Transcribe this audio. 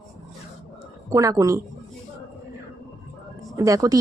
কোনাকুনি। দেখো।